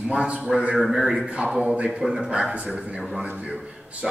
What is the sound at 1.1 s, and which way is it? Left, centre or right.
Speech, centre.